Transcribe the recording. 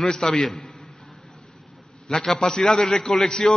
No está bien. La capacidad de recolección.